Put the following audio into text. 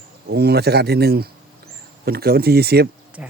องค์รัชกาลที่หนึ่งเพิ่นเกิดวันที่20 จ้ะ